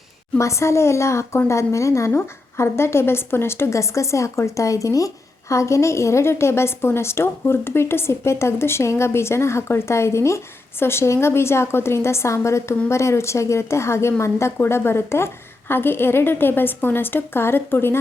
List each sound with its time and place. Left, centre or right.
0.3 s a woman's voice: left